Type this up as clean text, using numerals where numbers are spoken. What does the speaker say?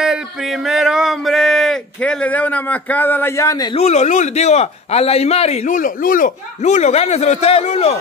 El primer hombre que le dé una mascada a la Yane. Lulo, Lulo, digo a la Imari. Lulo, Lulo, Lulo, gáneselo usted, Lulo.